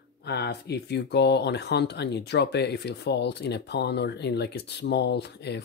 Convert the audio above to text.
If you go on a hunt and you drop it, if it falls in a pond or in like a small